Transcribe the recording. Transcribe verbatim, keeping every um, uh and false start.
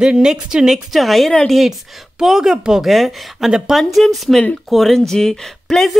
Next next higher aldehydes போக போக அந்த பஞ்சன்ட் ஸ்மெல் குறைஞ்சி ப்ளசன்ட்.